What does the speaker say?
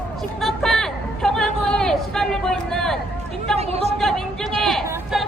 심각한 평활고에 시달리고 있는 이 땅 노동자 민중의.